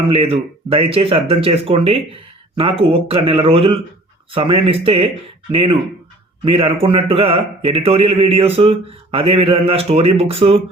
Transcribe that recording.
లేదు. దయచేసి అర్థం చేసుకోండి. నాకు ఒక్క నెల రోజులు సమయం ఇస్తే నేను మీరు అనుకున్నట్టుగా ఎడిటోరియల్ వీడియోస్, అదేవిధంగా స్టోరీ బుక్స్,